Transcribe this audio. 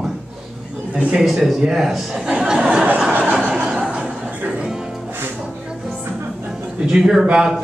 And Kay says, yes. Did you hear about